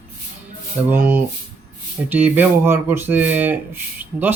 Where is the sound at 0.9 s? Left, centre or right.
Centre.